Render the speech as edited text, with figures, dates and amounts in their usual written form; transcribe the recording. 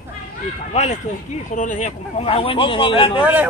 Y cabal estoy aquí, pero le decía, ponga bueno.